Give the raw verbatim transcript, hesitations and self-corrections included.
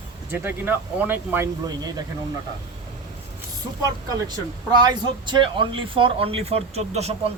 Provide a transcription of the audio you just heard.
যেটা কিনা অনেক মাইন্ড ব্লোয়িং। এই দেখেন ওড়নাটা, super collection. Price হচ্ছে only for only for চোদ্দোশো।